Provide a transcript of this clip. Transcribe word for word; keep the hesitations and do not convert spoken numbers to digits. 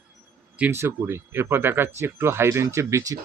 তিনশো কুড়ি। এরপর দেখাচ্ছি একটু হাই রেঞ্জে বিচিত্র।